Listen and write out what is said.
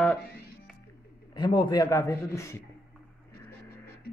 Remover a gaveta do chip.